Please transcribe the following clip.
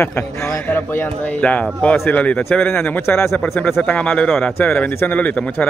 Nos van a estar apoyando ahí. Ya, pues sí, Lolito. Chévere, ñaño. Muchas gracias por siempre ser tan amable, Aurora. Chévere, bendiciones, Lolito. Muchas gracias.